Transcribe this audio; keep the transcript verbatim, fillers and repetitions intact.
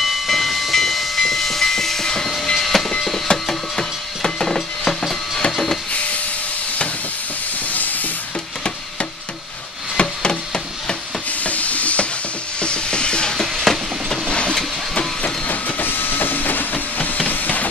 (no speech)